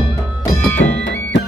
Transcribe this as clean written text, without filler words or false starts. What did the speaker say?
(no speech)